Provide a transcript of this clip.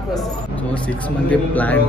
So 6 ಮಂದಿ plan.